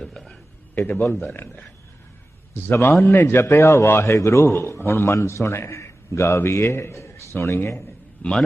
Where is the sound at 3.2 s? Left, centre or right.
Left.